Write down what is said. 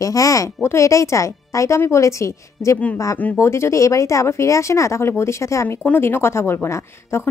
হ্যাঁ, ও তো এটাই চায়, তাই তো আমি বলেছি যে বৌদি যদি এ বাড়িতে আবার ফিরে আসে না, তাহলে বৌদির সাথে আমি কোনো দিনও কথা বলবো না। তখন।